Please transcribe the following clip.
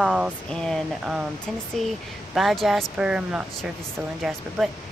Falls in Tennessee by Jasper. I'm not sure if it's still in Jasper, but